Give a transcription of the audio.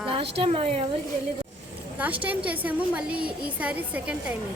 Last time ఎవరికి తెలియదు. Last time చేసాము, మళ్ళీ ఈసారి సెకండ్ టైం.